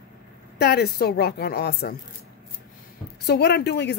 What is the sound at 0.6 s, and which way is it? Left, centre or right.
A woman's voice, left.